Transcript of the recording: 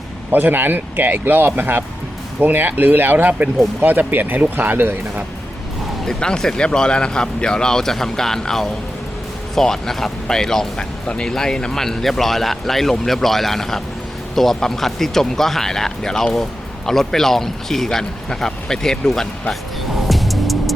เพราะฉะนั้นแกะอีกรอบนะครับ พวกเนี้ยรื้อแล้วถ้าเป็นผมก็จะเปลี่ยนให้ลูกค้าเลยนะครับ ติดตั้งเสร็จเรียบร้อยแล้วนะครับ เดี๋ยวเราจะทำการเอา ฟอร์ดนะครับ ไปลองกัน ตอนนี้ไล่น้ำมันเรียบร้อยแล้ว ไล่ลมเรียบร้อยแล้วนะครับ ตัวปั๊มคลัตช์ที่จมก็หายแล้ว เดี๋ยวเราเอารถไปลองขี่กันนะครับ ไป test ดูกันไป